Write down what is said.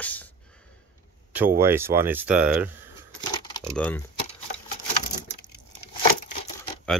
Two ways, one is there. Hold on. And